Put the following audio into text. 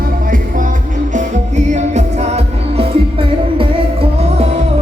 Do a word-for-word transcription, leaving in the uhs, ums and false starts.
ใฝ่ฝันเพียงกับฉันที่เป็นเด็กค